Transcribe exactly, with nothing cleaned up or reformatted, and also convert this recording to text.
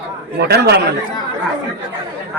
मोठ्यानं बोला म्हणाले.